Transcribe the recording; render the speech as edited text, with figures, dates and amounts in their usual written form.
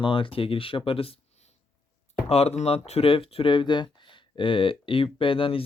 Analitiğe giriş yaparız. Ardından türev. Türevde Eyüp Bey'den.